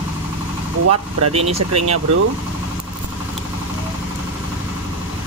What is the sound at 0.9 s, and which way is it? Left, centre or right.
Speech, right.